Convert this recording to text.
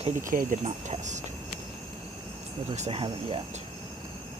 KDKA did not test. At least they haven't yet.